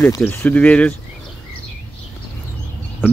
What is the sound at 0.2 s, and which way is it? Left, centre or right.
Speech, left.